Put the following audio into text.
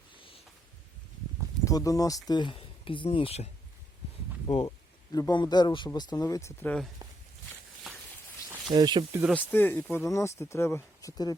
Плодоносити пізніше. Бо любому дереву, щоб встановитися, треба. Щоб підрости і плодоносити, треба 4.